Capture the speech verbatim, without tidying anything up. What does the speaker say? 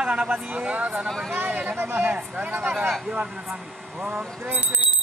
கணபதியே கணபதியே நமக. தீபார்த்தனை சாமி. ஓம் ஸ்ரீ.